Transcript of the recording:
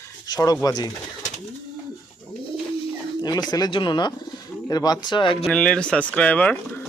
সড়কবাজি। এগুলো সেলের জন্য না, এর বাচ্চা এক চ্যানেলের সাবস্ক্রাইবার।